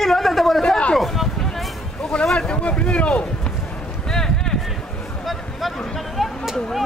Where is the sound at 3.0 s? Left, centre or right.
Left.